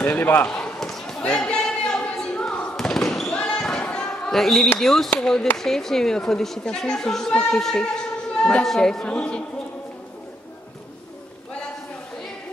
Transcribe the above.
Lève les bras. Lève. Les vidéos sur de chef, enfin de chez Fersen, c'est juste marqué chef. D'accord. Chef. Ok.